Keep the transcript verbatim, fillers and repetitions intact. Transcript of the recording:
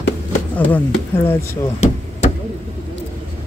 A van helai chu.